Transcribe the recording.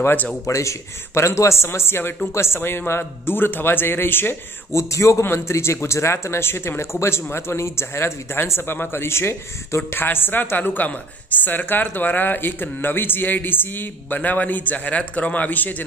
જવું પડે છે, પરંતુ આ સમસ્યા હવે ટૂંક જ સમયમાં દૂર થવા જઈ રહી છે. ઉદ્યોગ મંત્રી જે ગુજરાતના છે તેમણે ખૂબ જ મહત્વની જાહેરાત વિધાનસભામાં કરી છે. તો ઠાસરા તાલુકામાં સરકાર દ્વારા એક નવી જીઆઈડીસી બનાવવાની જાહેરાત કરવામાં આવી છે.